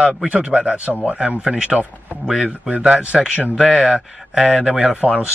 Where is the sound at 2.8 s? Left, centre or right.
Centre.